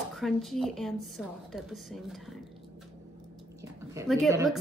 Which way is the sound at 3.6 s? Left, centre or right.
Centre.